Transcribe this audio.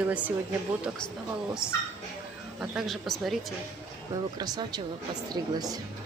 Сегодня ботокс на волос. А также посмотрите, моего красавчика подстриглась.